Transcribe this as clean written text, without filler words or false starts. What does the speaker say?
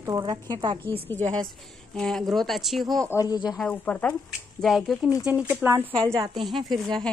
तोड़ रखें ताकि इसकी जो है ग्रोथ अच्छी हो और ये जो है ऊपर तक जाए, क्योंकि नीचे नीचे प्लांट फैल जाते हैं, फिर जो है।